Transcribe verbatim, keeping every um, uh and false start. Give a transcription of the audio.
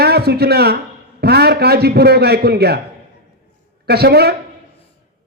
या सूचना फार काळजीपूर्वक ऐकून घ्या. कशामुळं?